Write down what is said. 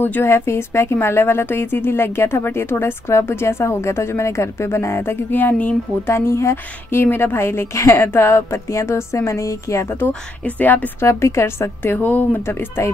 जो है face pack Himalaya वाला तो इजीली लग गया था, बट ये थोड़ा स्क्रब जैसा हो गया था जो मैंने घर पे बनाया था, क्योंकि यहाँ नीम होता नहीं है। ये मेरा भाई लेके आया था पत्तियाँ, तो उससे मैंने ये किया था। तो इससे आप स्क्रब भी कर सकते हो, मतलब इस टाइप।